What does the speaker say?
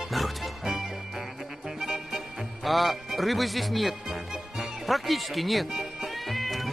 На родину. А рыбы здесь нет. Практически нет.